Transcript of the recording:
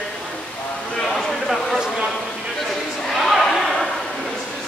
About.